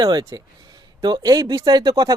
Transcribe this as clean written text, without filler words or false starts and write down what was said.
হয়েছে। তো এই বিস্তারিত কথা।